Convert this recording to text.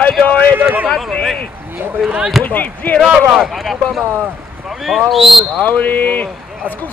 Aldo, je to špatný! Musíš přihrávat! Kuba má. Faul. Fauli. A zkus.